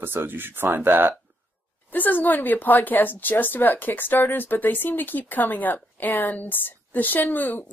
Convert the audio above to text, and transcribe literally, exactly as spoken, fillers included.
Episodes, you should find that. This isn't going to be a podcast just about Kickstarters, but they seem to keep coming up, and the Shenmue